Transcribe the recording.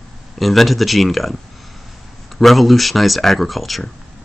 Invented the gene gun. Revolutionized agriculture.